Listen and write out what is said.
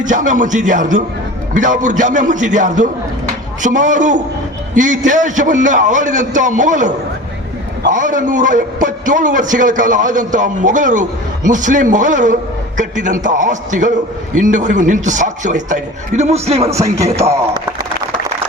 ಜಾಮಿಯಾ ಮಸೀದಿ ಯಾರ್ದು? ಬಿಜಾಪುರ ಜಾಮಿಯಾ ಮಸೀದಿ ಯಾರ್ದು? ಸುಮಾರು ಈ ದೇಶವನ್ನು ಆಳಿದಂಥ ಮೊಘಲರು, 677 ವರ್ಷಗಳ ಕಾಲ ಆದಂತಹ ಮೊಘಲರು, ಮುಸ್ಲಿಂ ಮೊಘಲರು ಕಟ್ಟಿದಂಥ ಆಸ್ತಿಗಳು ಇನ್ನುವರೆಗೂ ನಿಂತು ಸಾಕ್ಷಿ ವಹಿಸ್ತಾ ಇದೆ. ಇದು ಮುಸ್ಲಿಮರ ಸಂಕೇತ.